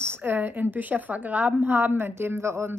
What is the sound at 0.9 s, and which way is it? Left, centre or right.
A woman's voice, right.